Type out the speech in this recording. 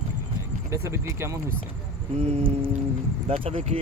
বেচা বিক্রি কেমন হয়েছে? বেচা বিক্রি।